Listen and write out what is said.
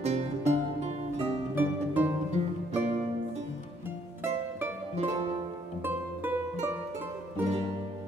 (no speech)